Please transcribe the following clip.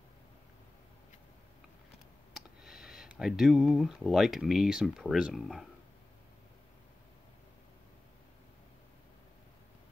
I do like me some Prizm.